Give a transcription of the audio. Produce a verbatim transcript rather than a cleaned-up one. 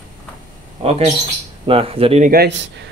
Oke, nah jadi ini guys.